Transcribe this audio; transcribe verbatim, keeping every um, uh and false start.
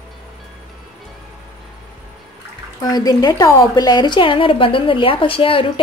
ഇതിന്റെ top layer ചെയ്യണം നിർബന്ധമൊന്നുമില്ല, പക്ഷേ ഒരു